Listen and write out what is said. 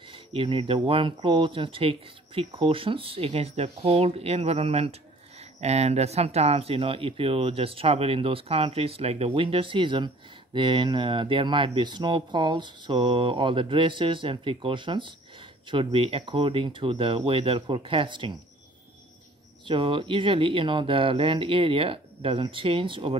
You need the warm clothes and take precautions against the cold environment. And sometimes, if you just travel in those countries like the winter season, then there might be snowfalls. So all the dresses and precautions should be according to the weather forecasting. So usually, the land area doesn't change over.